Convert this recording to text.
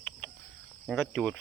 ยังก็จูด